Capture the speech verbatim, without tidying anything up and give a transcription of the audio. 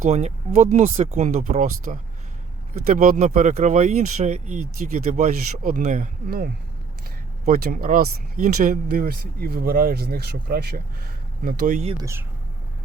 Уклоні в одну секунду просто. В тебе одно перекриває інше, і тільки ти бачиш одне. Ну, потім раз інше дивишся і вибираєш з них, що краще, на то і їдеш.